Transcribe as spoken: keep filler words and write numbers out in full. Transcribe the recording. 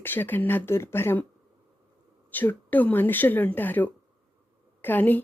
శిక్ష కన్నా దుర్భరం. చుట్టూ మనుషులుంటారు, కానీ.